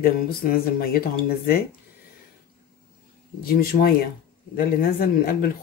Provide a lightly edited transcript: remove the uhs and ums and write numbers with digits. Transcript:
ده بص نزل ميته عامله إزاي، دي مش مية، ده اللي نزل من قلب.